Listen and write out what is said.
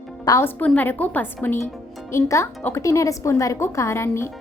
పావు స్పూన్ వరకు పసుపుని, ఇంకా 1.5 స్పూన్ వరకు కారాన్ని.